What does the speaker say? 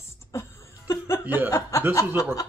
Yeah, this was a